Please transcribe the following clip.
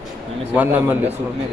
1 ml.